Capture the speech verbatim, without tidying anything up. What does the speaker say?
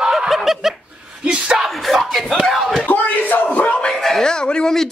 You stop fucking filming! Corey, you still filming this? Yeah, what do you want me to